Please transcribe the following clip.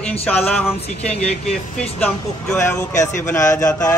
इंशाल्लाह हम सीखेंगे कि फ़िश दम पुख्त जो है वो कैसे बनाया जाता है।